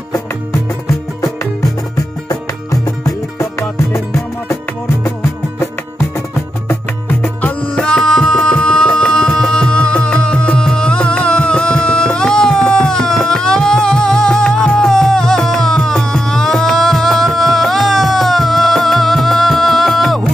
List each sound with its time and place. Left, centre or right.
0.1 s music: left
2.2 s music: left
6.7 s music: left
7.6 s music: centre